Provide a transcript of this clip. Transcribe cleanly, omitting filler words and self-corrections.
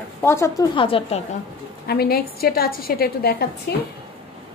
75,000 টাকা। আমি নেক্সট যেটা আছে সেটা একটু দেখাচ্ছি।